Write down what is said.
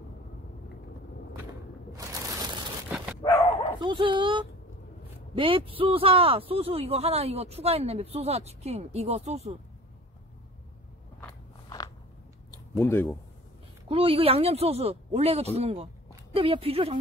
소스 맵소사 소스 이거 하나 이거 추가했네. 맵소사 치킨 이거 소스. 뭔데 이거? 그리고 이거 양념 소스 원래 이거 주는 거. 근데 야 비주얼 장난.